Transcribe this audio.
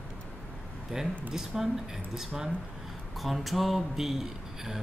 Then this one and this one, Control B.